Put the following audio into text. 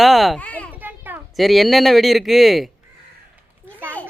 சரி, என்னென்ன வெடி இருக்கு?